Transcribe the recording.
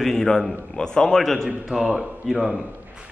이런 뭐 써멀 저지부터 이런.